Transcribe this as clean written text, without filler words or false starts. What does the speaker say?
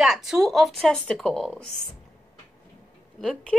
Got two of testicles. Look.